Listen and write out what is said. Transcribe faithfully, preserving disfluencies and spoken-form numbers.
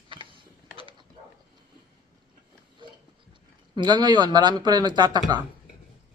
Hanggang ngayon, marami pa rin nagtataka.